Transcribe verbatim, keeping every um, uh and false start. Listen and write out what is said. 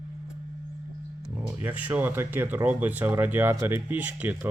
Ну, якщо таке робиться в радіаторі пічки, то